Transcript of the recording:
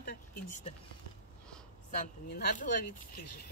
Иди сюда. Санта, не надо ловить стрижек.